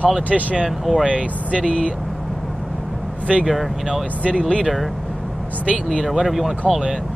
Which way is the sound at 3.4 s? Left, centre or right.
Centre.